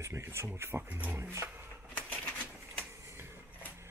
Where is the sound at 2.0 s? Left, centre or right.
Left.